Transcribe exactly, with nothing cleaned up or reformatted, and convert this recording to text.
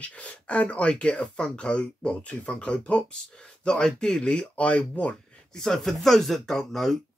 And I get a Funko, well, two Funko Pops that ideally I want. So for those that don't know,